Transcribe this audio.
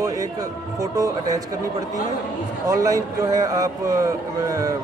एक photo attach करनी पड़ती है। ऑनलाइन जो है आप।